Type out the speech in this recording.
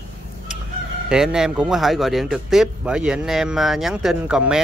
Thì anh em cũng có thể gọi điện trực tiếp, bởi vì anh em nhắn tin comment.